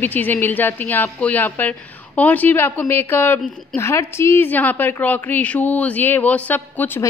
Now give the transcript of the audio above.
भी चीज़ें मिल जाती हैं आपको यहाँ पर। और जी आपको मेकअप, हर चीज़ यहाँ पर, क्रॉकरी, शूज़, ये वो सब कुछ भाई।